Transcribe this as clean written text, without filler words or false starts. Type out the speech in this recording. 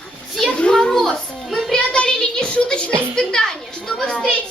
Дед Мороз, мы преодолели нешуточное испытание, чтобы встретить.